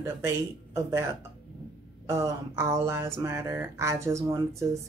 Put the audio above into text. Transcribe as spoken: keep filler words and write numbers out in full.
Debate about um, All Lives Matter. I just wanted to